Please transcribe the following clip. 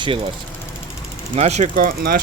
Наші.